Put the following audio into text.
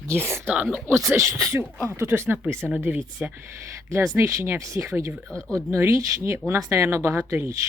Дістану. Оце ж всю. А, тут ось написано, дивіться. Для знищення всіх видів однорічні, у нас, мабуть, багаторічні.